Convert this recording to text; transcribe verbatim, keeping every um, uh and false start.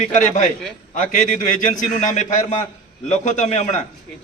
સ્વીકારીએ ભાઈ. આ કહી દીધું, એજન્સીનું નામ એફઆઈઆરમાં લખો તમે હમણાં.